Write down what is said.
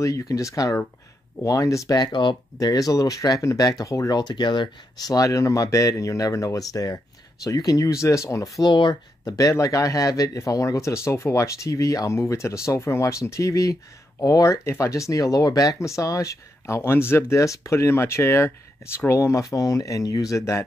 You can just kind of wind this back up. There is a little strap in the back to hold it all together. Slide it under my bed and you'll never know it's there. So you can use this on the floor, the bed like I have it. If I want to go to the sofa, watch TV, I'll move it to the sofa and watch some TV. Or if I just need a lower back massage, I'll unzip this, put it in my chair, and scroll on my phone and use it that